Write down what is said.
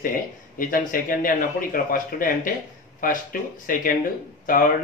ఇతను second day అన్నప్పుడు ఇక్కడ ఫస్ట్ డే అంటే first, second, third.